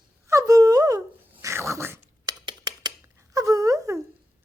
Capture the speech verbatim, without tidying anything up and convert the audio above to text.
Abu Abu.